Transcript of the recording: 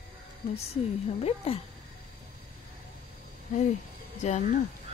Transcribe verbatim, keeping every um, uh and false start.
ମୋ ସିଂହ ବେଟା, ଆରେ ଜନ।